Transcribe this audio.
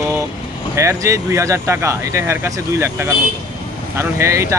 তো হ্যার যে 2000 টাকা, এটা হ্যার কাছে 2 লাখ টাকার মতো। কারণ হ্যাঁ এই টাকা।